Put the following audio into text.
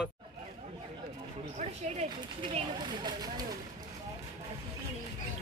അവിടെ ഷെയ്ഡായിട്ട് ഇച്ചിരി വെയിലത്ത് നിൽക്കണം, എന്നാലേ ഉള്ളൂ.